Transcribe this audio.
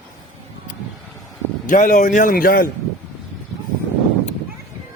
Gel oynayalım gel.